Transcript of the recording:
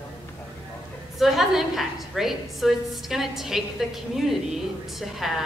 So it has an impact, right? So it's going to take the community to have